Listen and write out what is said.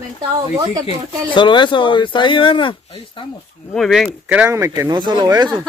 Solo eso está ahí, ¿verdad? Ahí estamos. Muy bien, créanme que no solo eso.